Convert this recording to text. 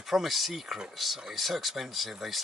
Promise secrets. It's so expensive they